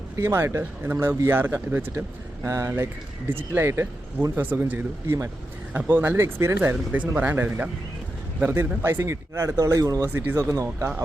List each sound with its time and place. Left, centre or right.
0.2 s speech: right
4.4 s speech: right
5.0 s speech: right
5.7 s speech: right
9.8 s speech: right
10.1 s speech: right
10.3 s speech: right